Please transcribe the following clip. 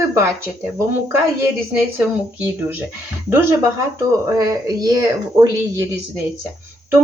Ви бачите, бо мука є різниця в муці дуже. Дуже багато є в олії різниця.